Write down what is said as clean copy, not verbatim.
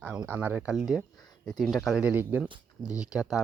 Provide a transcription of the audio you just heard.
এবং আনারের কালি দিয়ে, এই তিনটা কালি দিয়ে লিখবেন। লিখে তার।